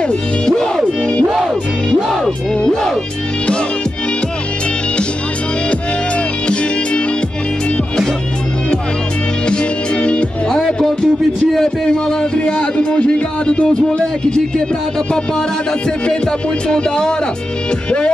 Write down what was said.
Uou, uou, uou, uou. Aí quando o beat é bem malandreado, no gingado dos moleque de quebrada pra parada ser feita muito da hora. Eu